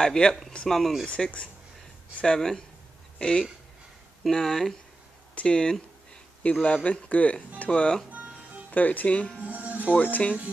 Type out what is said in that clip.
Yep, small movement. 6, 7, 8, 9, 10, 11. Good. 12, 13, 14.